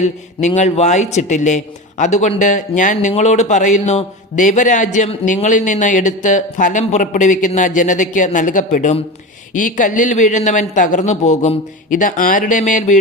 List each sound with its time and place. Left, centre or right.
0.0 s speech: left